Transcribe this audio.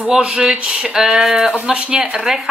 Złożyć odnośnie